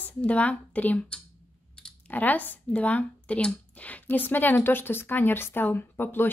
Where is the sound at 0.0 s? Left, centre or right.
Left.